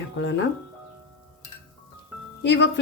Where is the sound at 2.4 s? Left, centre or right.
Left.